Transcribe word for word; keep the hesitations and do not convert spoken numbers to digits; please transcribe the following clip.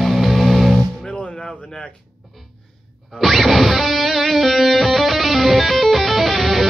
The middle and out of the neck. Um,